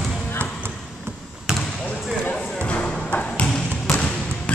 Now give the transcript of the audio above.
Only 10, only 10.